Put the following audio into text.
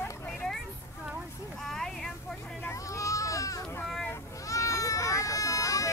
Graders. I am fortunate enough to be coach for Team Squad along with.